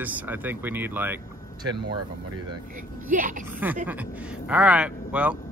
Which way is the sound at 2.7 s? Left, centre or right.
Right.